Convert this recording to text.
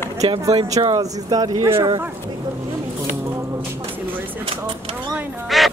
Can't blame Charles, he's not here. University of South Carolina.